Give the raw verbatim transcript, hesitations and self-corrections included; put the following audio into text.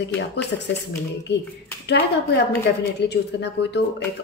कि आपको सक्सेस मिलेगी। ट्रैक आपको आपने डेफिनेटली चूज करना, कोई तो एक।